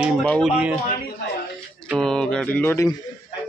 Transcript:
बाबू जी हैं, तो गाड़ी लोडिंग।